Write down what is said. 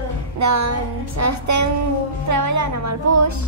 Doncs estem treballant amb el Puix.